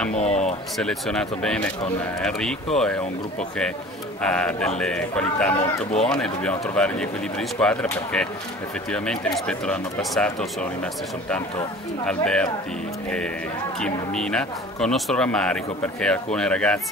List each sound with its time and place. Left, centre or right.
0.1 s speech: left
0.7 s speech: centre
13.7 s speech: centre